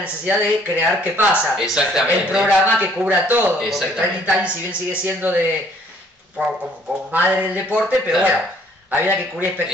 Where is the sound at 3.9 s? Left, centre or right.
Centre.